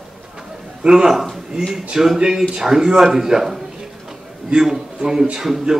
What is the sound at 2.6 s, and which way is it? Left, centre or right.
Speech, centre.